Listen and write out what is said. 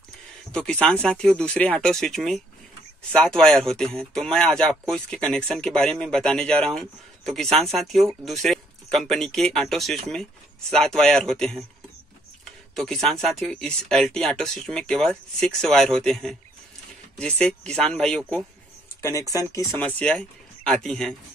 तो किसान साथियों, दूसरे ऑटो स्विच में 7 वायर होते हैं। तो मैं आज आपको इसके कनेक्शन के बारे में बताने जा रहा हूं। तो किसान साथियों, दूसरे कंपनी के ऑटो स्विच में 7 वायर होते हैं। तो किसान साथियों, इस LT auto switch में केवल 6 वायर होते हैं, जिससे किसान भाइयों को कनेक्शन की समस्याएं आती हैं।